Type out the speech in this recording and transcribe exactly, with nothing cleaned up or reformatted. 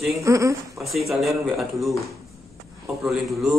Mm-mm. Pasti kalian W A dulu, obrolin dulu.